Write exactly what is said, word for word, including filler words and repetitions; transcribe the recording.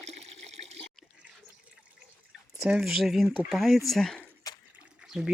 Це вже він купається.